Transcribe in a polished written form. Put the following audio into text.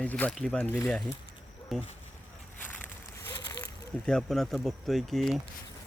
पाण्याची बाटली बांधलेली आहे. इथे आपण आता बघतोय की.